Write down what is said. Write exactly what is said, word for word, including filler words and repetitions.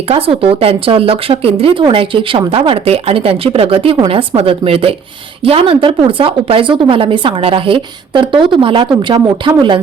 विकास होतो, त्यांचं लक्ष केंद्रित होण्याची क्षमता वाढते आणि त्यांची प्रगती होण्यास मदत मिळते. यानंतर पुढचा उपाय जो तुम्हाला मी सांगणार आहे, तर तो तुम्हाला तुमच्या मोठ्या मुलांसाठी.